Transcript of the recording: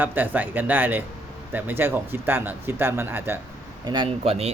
ครับแต่ใส่กันได้เลย แต่ไม่ใช่ของคิตตันอ่ะคิตตันมันอาจจะไอ้นั่นกว่านี้